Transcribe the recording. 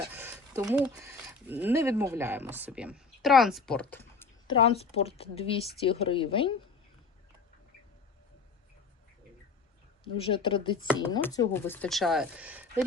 Тому не відмовляємо собі. Транспорт. Транспорт 200 гривень. Вже традиційно, цього вистачає.